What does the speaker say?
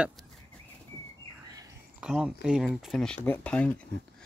Can't even finish a bit of painting.